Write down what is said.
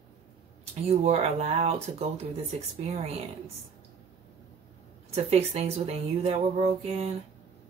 You were allowed to go through this experience to fix things within you that were broken.